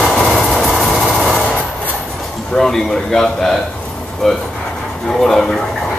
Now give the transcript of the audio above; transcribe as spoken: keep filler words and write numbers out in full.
Brony would have got that, but you know, whatever.